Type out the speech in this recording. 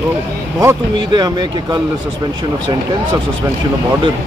तो बहुत उम्मीद है हमें कि कल suspension of sentence और suspension of order.